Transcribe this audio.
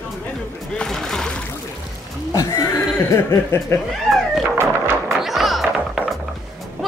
Ó.